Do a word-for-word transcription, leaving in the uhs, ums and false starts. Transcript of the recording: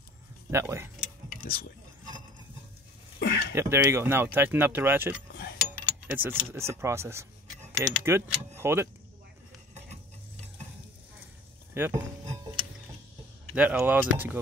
That way. This way. Yep, there you go. Now tighten up the ratchet. It's, it's, it's a process. Okay, good. Hold it. Yep. That allows it to go.